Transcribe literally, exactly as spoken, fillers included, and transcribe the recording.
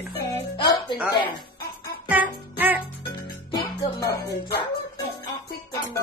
Up and down. Pick 'em up and drop. Pick 'em up.